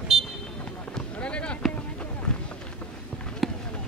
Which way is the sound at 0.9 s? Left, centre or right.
Left.